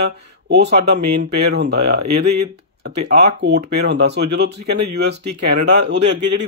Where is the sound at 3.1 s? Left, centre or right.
Right.